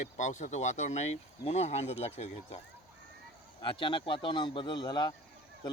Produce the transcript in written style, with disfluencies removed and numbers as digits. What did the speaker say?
पावसाचं वातावरण नाही म्हणून हा अंदाज लक्षात घ्यायचा. अचानक वातावरणात बदल झाला तर.